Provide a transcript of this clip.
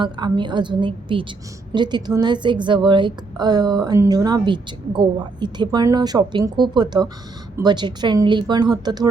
मग आम्ही अजून एक बीच, म्हणजे तिथूनच एक जवळ एक अंजुना बीच गोवा, इथे पण शॉपिंग खूप होतं, बजेट फ्रेंडली पण होतं थोडं.